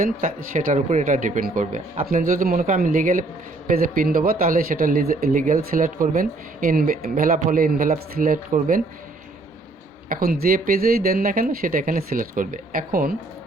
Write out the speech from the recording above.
সেটার উপর এটা ডিপেন্ড করবে। আপনি যদি মনে করেন আমি লিগেল পেজে প্রিন্ট দেবো, তাহলে সেটা লিগেল সিলেক্ট করবেন, ইনভেলাপ হলে ইনভেলাপ সিলেক্ট করবেন। এখন যে পেজেই দেন না কেন সেটা এখানে সিলেক্ট করবে। এখন।